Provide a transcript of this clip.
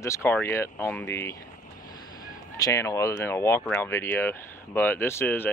This car yet on the channel other than a walk around video, but this is